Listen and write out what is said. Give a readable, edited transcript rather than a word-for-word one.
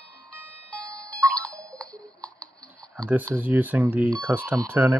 And this is using the custom turnip